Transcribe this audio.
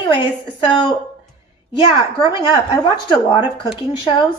Anyways, so yeah, growing up, I watched a lot of cooking shows.